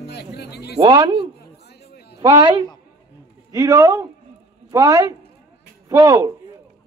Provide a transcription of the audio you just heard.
15054.